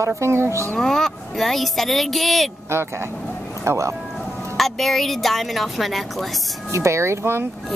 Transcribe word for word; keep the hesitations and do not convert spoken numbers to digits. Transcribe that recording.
Butterfingers? Oh, no, you said it again. Okay. Oh well. I buried a diamond off my necklace. You buried one?